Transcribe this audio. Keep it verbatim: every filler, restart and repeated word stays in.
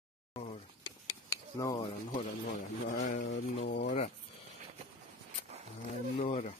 Nora, Nora, Nora, Nora, Nora. Nora.